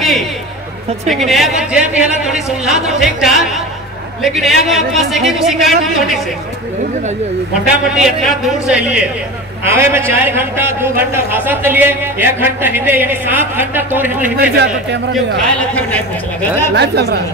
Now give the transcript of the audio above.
लेकिन एगो जे भी हला थोड़ी सुनला तो ठीक ठाक, लेकिन एगो बस एक एगो शिकायत हो तोहनी से। मोटा मोटी इतना दूर से लिए आवे में 4 घंटा, 2 घंटा भाषण देलिए, 1 घंटा हिंदे, यानी 7 घंटा तोर हमर हिंदे, केउ खाए ला तक नहीं पूछला। गजब। लाइव चल रहा है।